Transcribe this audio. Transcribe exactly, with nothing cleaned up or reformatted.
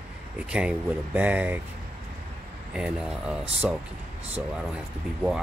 It came with a bag and a, a sulky, so I don't have to be walking.